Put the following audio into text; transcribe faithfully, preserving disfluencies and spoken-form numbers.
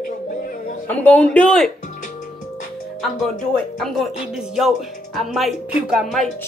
I'm gonna do it. I'm gonna do it. I'm gonna eat this yolk. I might puke. I might.